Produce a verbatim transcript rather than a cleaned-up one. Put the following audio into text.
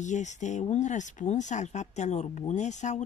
Este un răspuns al faptelor bune sau